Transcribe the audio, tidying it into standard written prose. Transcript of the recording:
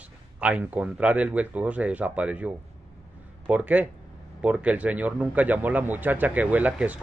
A encontrar el vuelto, eso se desapareció. ¿Por qué? Porque el Señor nunca llamó a la muchacha que fue la que